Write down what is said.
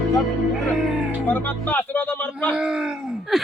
ಪರಮಾತ್ಮ ಆಶೀರ್ವಾದ ಮಾಡಪ್ಪ.